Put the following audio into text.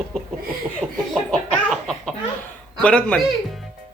परत म्हण.